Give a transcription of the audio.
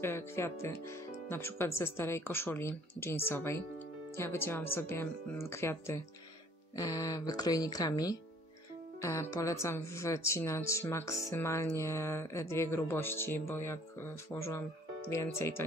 kwiaty, na przykład ze starej koszuli jeansowej. Ja wycięłam sobie kwiaty wykrojnikami. Polecam wycinać maksymalnie dwie grubości, bo jak włożyłam więcej, to